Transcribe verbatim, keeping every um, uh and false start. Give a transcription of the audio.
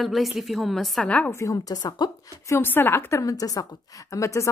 البلايص اللي فيهم الصلع وفيهم التساقط، فيهم الصلع أكثر من التساقط، اما التساقط.